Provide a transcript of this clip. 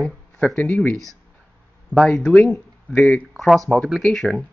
15 degrees. By doing the cross multiplication,